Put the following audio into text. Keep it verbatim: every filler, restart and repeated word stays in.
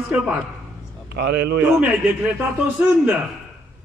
Scăpat. Aleluia. Tu mi-ai decretat o sândă.